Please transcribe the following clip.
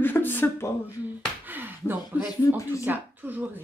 Je ne sais pas. Non, bref, en tout cas, toujours.